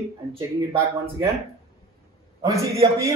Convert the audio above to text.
I'm checking it back once again. I see the appeal.